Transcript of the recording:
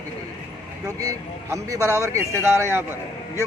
क्योंकि हम भी बराबर के हिस्सेदार हैं यहाँ पर। ये।